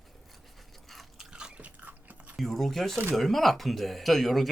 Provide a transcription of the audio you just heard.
요로결석이 얼마나 아픈데. 저 요로.